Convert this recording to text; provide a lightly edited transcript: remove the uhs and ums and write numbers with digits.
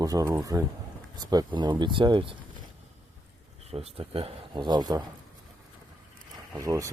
Жару вже спеку не обіцяють. Щось таке завтра зовсім.